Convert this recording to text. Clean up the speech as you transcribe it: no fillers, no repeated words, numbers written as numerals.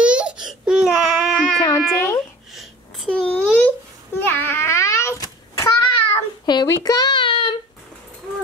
9. You counting? 3, 9, come. Here we come.